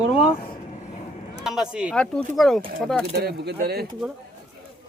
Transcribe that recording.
আর একটু উঁচু করো, ফটো আসছে। বুকের ধারে। উঁচু করো।